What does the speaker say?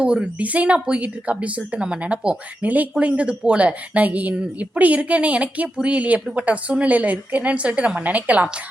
ஒரு டிசைனா போய்கிட்டு இருக்கு அப்படின்னு சொல்லிட்டு நம்ம நினைப்போம். நிலை குலைந்தது போல நான் எப்படி இருக்கேன்னு எனக்கே புரியலையே, எப்படிப்பட்ட சூழ்நிலையில இருக்கேன்னு சொல்லிட்டு நம்ம நினைக்கலாம்.